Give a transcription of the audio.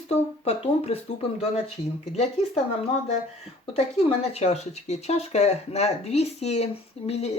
Потім приступимо до начинки. Для тіста нам треба отакі в мене чашечки. Чашка на 200